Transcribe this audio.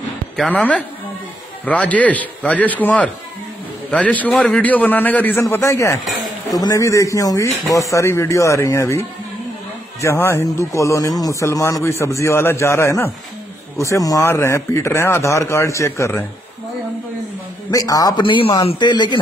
क्या नाम है? राजेश। राजेश कुमार। राजेश कुमार, वीडियो बनाने का रीजन पता है क्या है? तुमने भी देखी होंगी, बहुत सारी वीडियो आ रही हैं अभी, जहां हिंदू कॉलोनी में मुसलमान कोई सब्जी वाला जा रहा है ना, उसे मार रहे हैं, पीट रहे हैं, आधार कार्ड चेक कर रहे हैं। भाई हम तो ये नहीं मानते। नहीं, आप नहीं मानते, लेकिन।